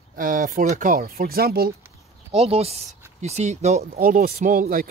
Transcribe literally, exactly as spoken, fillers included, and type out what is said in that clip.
uh, for the car. For example, all those, you see the, all those small like.